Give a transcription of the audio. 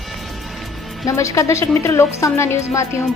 નમસ્કાર દર્શક મિત્રો, લોકસામના ન્યૂઝમાંથી હું.